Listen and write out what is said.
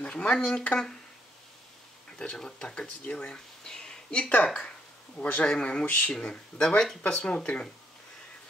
Нормальненько. Даже вот так вот сделаем. Итак, уважаемые мужчины, давайте посмотрим.